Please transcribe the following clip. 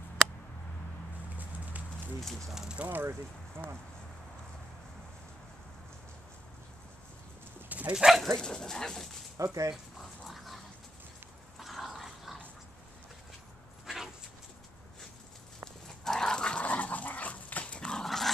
Easy, Simon. Come on, Ruthie. Come on. Hey, hey. Okay.